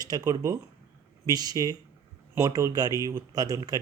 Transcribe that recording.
চেষ্টা করব বিশ্বে মোটর গাড়ি উৎপাদনকারী।